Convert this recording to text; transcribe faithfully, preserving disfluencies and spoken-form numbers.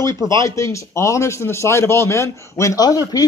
We provide things honest in the sight of all men? When other people